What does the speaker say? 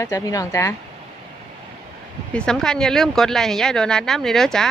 จ้าพี่น้องจ้า ที่สำคัญอย่าลืมกดไลค์ให้ยายโดนัทนำนี่เด้อจ้า